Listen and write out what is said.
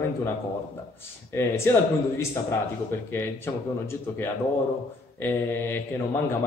Una corda, sia dal punto di vista pratico, perché diciamo che è un oggetto che adoro e che non manca mai.